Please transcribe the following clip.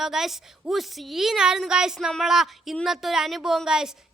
Guys. സീനായിരുന്നു guys നമ്മളാ ഇന്നത്തെ ഒരു അനുഭവം ഗൈസ്.